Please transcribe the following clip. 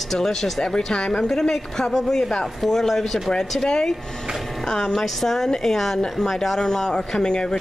Delicious every time. I'm going to make probably about 4 loaves of bread today. My son and my daughter-in-law are coming over.